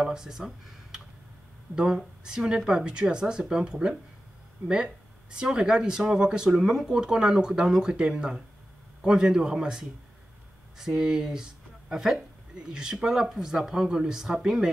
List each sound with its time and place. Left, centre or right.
0.0 s speech: centre
1.7 s speech: right
2.2 s speech: centre